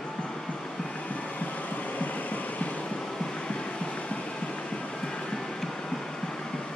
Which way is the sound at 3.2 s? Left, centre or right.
Left.